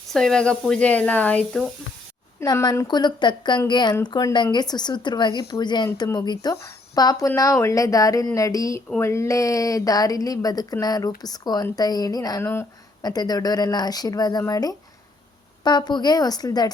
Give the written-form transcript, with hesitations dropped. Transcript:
So ಇವಾಗ ಪೂಜೆ ಎಲ್ಲ ಆಯಿತು. ನಮ್ಮ ಅನುಕೂಲಕ್ಕೆ ತಕ್ಕಂಗೆ ಅಂದ್ಕೊಂಡಂಗೆ ಸುಸೂತ್ರವಾಗಿ ಪೂಜೆ ಅಂತೂ ಮುಗೀತು. ಪಾಪುನ ಒಳ್ಳೆ ದಾರಿಲಿ ನಡಿ, ಒಳ್ಳೆ ದಾರಿಲಿ ಬದುಕನ್ನ ರೂಪಿಸ್ಕೊ ಅಂತ ಹೇಳಿ ನಾನು ಮತ್ತು ದೊಡ್ಡವರೆಲ್ಲ ಆಶೀರ್ವಾದ ಮಾಡಿ ಪಾಪುಗೆ ಹೊಸ್ಲು.